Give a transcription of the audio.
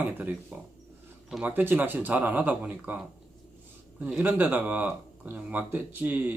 들어있고, 그 막대찌 낚시는 잘 안 하다 보니까 그냥 이런 데다가 그냥 막대찌